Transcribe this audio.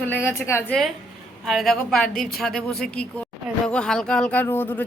চলে গেছে কাজে। আর দেখো পারদীপ ছাদে বসে কি করে, দেখো হালকা হালকা রোদ উঠে।